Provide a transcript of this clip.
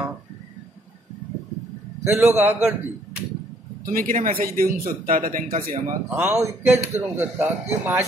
थंय लोक आहा गर्दी. तुमी कितें मॅसेज दिवंक सोदता आतां तांकां सीएमाक? हांव इतकेंच विचारूंक सोदता की.